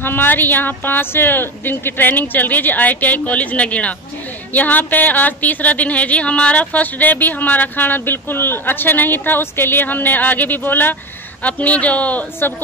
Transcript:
हमारी यहाँ 5 दिन की ट्रेनिंग चल रही है जी, ITI college Nagina. यहाँ पे आज तीसरा दिन है जी। हमारा फर्स्ट डे भी हमारा खाना बिल्कुल अच्छा नहीं था, उसके लिए हमने आगे भी बोला अपनी जो सबको।